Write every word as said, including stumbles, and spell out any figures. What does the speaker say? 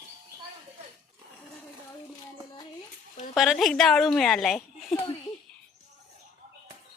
परत एकदा अळू मिळालाय.